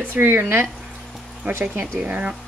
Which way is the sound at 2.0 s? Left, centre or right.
Right.